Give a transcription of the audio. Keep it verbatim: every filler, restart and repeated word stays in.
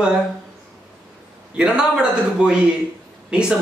இரண்டாம் இடத்துக்கு போய் நீசம்.